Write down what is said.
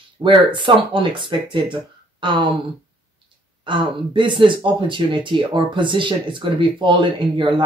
Where some unexpected business opportunity or position is going to be falling in your lap.